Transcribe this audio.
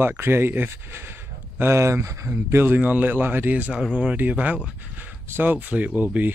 That creative and building on little ideas that are already about. So hopefully it will be.